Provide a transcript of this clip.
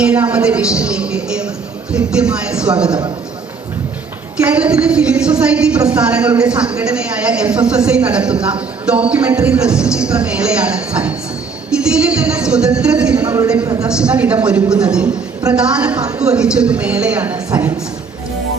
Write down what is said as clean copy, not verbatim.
ഏഴാമത് എഡിഷനിലേക്ക് ഏവർക്കും ഹൃദ്യമായ സ്വാഗതം. കേരളത്തിലെ ഫിലിം സൊസൈറ്റി പ്രസ്ഥാനങ്ങളുടെ സംഘടനയായ FFSI നടത്തുന്ന ഡോക്യുമെന്ററി ഹ്രസ്വചിത്രമേളയാണ് സയൻസ്. ഇന്ത്യയിലെ തന്നെ സ്വതന്ത്ര സിനിമകളുടെ പ്രദർശന ഇടം ഒരുക്കുന്നതിൽ പ്രധാന പങ്കുവഹിച്ച ഒരു മേളയാണ് സയൻസ്.